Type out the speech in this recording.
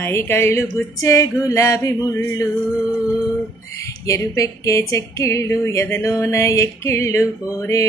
కళ్ళు గుచ్చే గులాబీ ముళ్ళు, ఎరుపెక్కే చెక్కిళ్ళు, ఎదలోన ఎక్కిళ్ళు కోరే.